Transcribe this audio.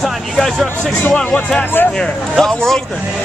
Time you guys are up 6-1. What's happening here? We're over.